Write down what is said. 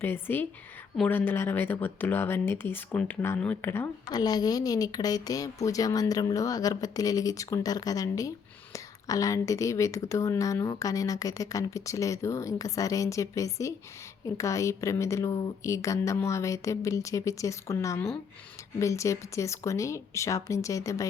చెప్పేసి 365 ఒత్తులు అవన్నీ తీసుకుంటున్నాను ఇక్కడ. అలాగే నేను ఇక్కడైతే పూజా మందిరంలో అగరబత్తీలు వెలిగించుకుంటారు కదండి, అలాంటిది వెతుకుతూ ఉన్నాను, కానీ నాకైతే కనిపించలేదు. ఇంకా సరే అని చెప్పేసి ఇంకా ఈ ప్రమిదలు, ఈ గంధము అవి అయితే బిల్ చేపించేసుకున్నాము. బిల్ చేపించేసుకొని షాప్ నుంచి అయితే బయట.